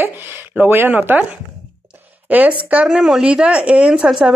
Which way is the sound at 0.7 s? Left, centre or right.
Right.